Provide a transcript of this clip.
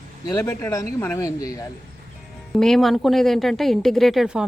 నిలబెట్టడానికి మనం ఏం చేయాలి? మేము అనుకునేది ఏంటంటే ఇంటిగ్రేటెడ్ ఫార్మింగ్.